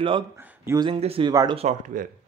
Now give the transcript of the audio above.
Using this Vivado software.